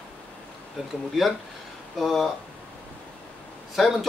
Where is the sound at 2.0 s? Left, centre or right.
Centre.